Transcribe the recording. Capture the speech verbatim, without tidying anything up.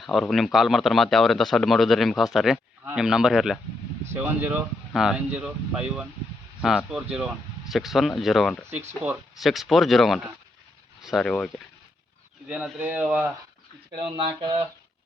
ಅವ್ರು ನಿಮ್ಗೆ ಕಾಲ್ ಮಾಡ್ತಾರೆ, ಮತ್ತೆ ಯಾವ್ರಿಂತ ಸಡ್ಡು ಮಾಡೋದ್ರ ನಿಮ್ಗೆ ಹಚ್ತಾರೆ ರೀ. ನಿಮ್ಮ ನಂಬರ್ ಇರಲಿ. Seven zero ಹಾಂ. nine zero five one ಹಾಂ. six four zero one. Six one zero one ರೀ. Six four. Six four zero one ರೀ. ಸರಿ, ಓಕೆ. ಇದೇನತ್ರಿ, ಅವ ಈಚೆ ಕಡೆ ಒಂದು ನಾಲ್ಕು.